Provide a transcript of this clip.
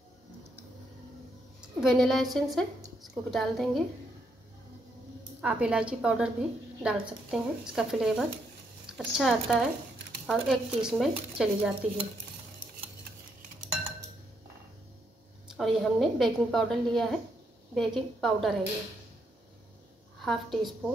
Vanilla essence है, इसको भी डाल देंगे। आप इलायची पाउडर भी डाल सकते हैं, इसका फ्लेवर अच्छा आता है और एग की स्मेल चली जाती है। और ये हमने बेकिंग पाउडर लिया है, बेकिंग पाउडर है ये हाफ टी स्पून।